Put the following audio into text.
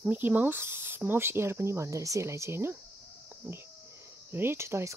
Mickey mouse, mouse year पनि भन्दो रहेछ यसलाई चाहिँ, होइन। रेड, तर।